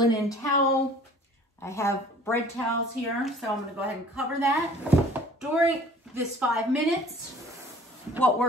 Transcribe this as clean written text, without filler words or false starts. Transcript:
Linen towel. I have bread towels here, so I'm gonna go ahead and cover that. During this 5 minutes, what we're